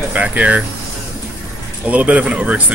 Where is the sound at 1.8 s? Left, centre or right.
Right.